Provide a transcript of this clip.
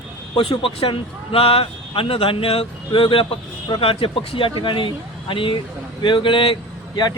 पशुपक्ष्यांना अन्नधान्य, वेगवेगळ्या प्रकारचे पक्षी या ठिकाणी आणि वेगवेगळे या.